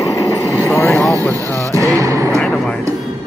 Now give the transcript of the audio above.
I'm starting off with 8 dynamite.